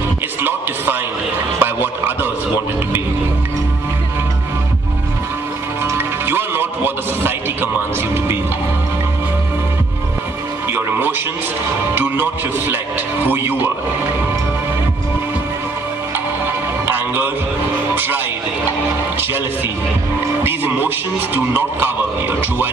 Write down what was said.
Is not defined by what others want it to be. You are not what the society commands you to be. Your emotions do not reflect who you are. Anger, pride, jealousy, these emotions do not cover your true identity.